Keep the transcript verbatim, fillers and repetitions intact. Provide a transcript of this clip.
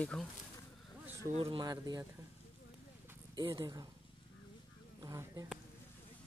देखो सूर मार दिया था, ये देखो वहाँ पे।